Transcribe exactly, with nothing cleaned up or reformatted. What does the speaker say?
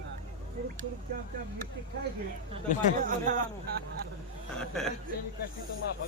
થોડુંક થોડુંક ક્યાંક ક્યાંક મિસ્ટેક થાય છે. તમારે તો રહેવાનું. એવી કષ્ટી તો માં.